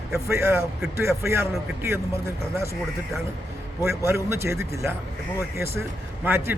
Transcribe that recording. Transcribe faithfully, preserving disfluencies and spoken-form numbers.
F I കിട്ടി, F I R കിട്ടി എന്ന് പറഞ്ഞ് കടലാസ് കൊടുത്തിട്ടാണ് പോയി. വേറെ ഒന്നും ചെയ്തിട്ടില്ല. ഇപ്പോൾ കേസ് മാറ്റി.